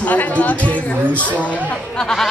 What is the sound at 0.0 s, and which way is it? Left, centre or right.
Speech, left.